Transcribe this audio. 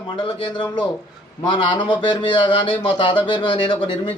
మండల కేంద్రంలో మా నాన్నమ్మ పేరు మీద కానీ మా తాత పేరు మీద నేను ఒక.